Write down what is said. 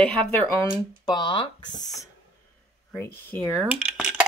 They have their own box right here.